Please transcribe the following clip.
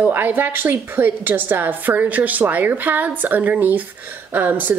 So I've actually put just furniture slider pads underneath so